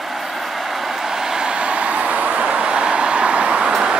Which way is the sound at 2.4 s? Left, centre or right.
Right.